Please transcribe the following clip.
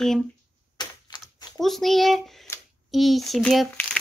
Вкусные и себе.